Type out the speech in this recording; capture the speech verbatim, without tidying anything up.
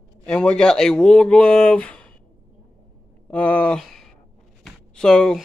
And we got a wool glove. Uh, so.